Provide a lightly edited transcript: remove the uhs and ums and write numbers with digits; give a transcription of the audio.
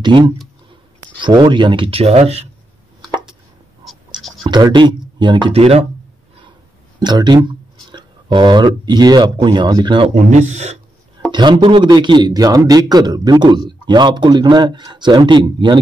3, 4 यानी कि 4, 30 यानी कि 13, 13 और ये आपको यहां लिखना है 19। ध्यानपूर्वक देखिए, ध्यान देखकर बिल्कुल। यहां आपको लिखना है 17 यानी।